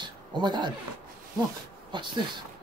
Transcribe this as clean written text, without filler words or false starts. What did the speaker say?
Oh my God, look, what's this?